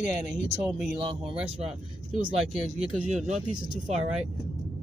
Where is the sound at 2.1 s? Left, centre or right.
Right.